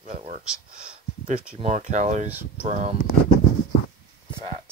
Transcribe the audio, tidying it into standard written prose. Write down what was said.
That works. 50 more calories from fat.